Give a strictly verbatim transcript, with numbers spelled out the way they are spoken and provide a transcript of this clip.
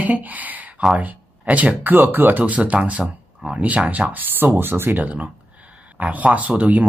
好，而且个个都是单身啊！你想一下，四五十岁的人了，哎，话术都一模。